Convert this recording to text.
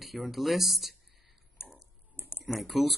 Here on the list, my cool.